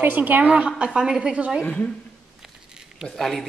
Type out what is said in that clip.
Facing camera, like 5 megapixels, right? Mm-hmm. With LED.